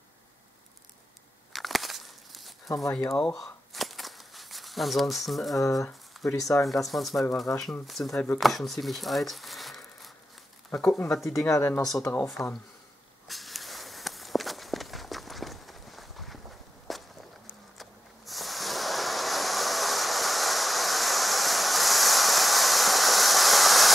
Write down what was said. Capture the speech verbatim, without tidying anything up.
Haben wir hier auch. Ansonsten äh, würde ich sagen, lassen wir uns mal überraschen. Sind halt wirklich schon ziemlich alt. Mal gucken, was die Dinger denn noch so drauf haben.